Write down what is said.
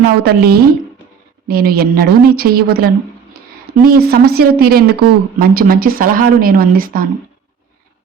తల్లి. నేను ఎన్నడూ నీ చెయ్యి వదలను. నీ సమస్యలు తీరేందుకు మంచి మంచి సలహాలు నేను అందిస్తాను.